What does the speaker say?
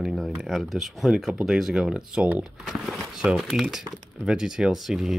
I added this one a couple days ago and it sold. So 8 VeggieTales CDs.